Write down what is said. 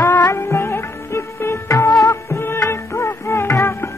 ले किसी शोखी को हया।